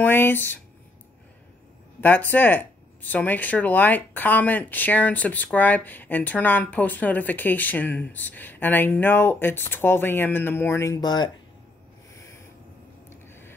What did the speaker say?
Anyways, that's it. So make sure to like, comment, share, and subscribe, and turn on post notifications. And I know it's 12 a.m. in the morning, but